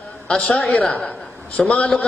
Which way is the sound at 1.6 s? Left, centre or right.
Centre.